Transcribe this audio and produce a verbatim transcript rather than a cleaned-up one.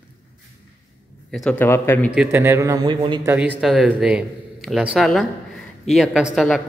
Esto te va a permitir tener una muy bonita vista desde la sala. Y acá está la